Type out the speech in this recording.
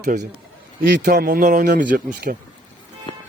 İyi tamam, onlar oynamayacakmış gel.